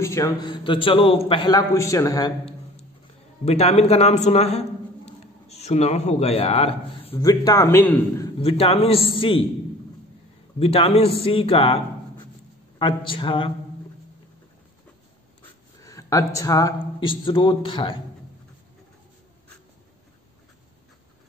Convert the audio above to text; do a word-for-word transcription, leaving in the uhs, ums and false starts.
Question. तो चलो पहला क्वेश्चन है, विटामिन का नाम सुना है? सुना होगा यार। Vitamin vitamin C vitamin C का अच्छा अच्छा स्रोत है।